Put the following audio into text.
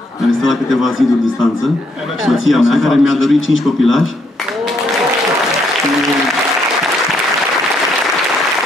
Care stă la câteva ziduri distanță, soția mea, care mi-a dăruit 5 copilași. Și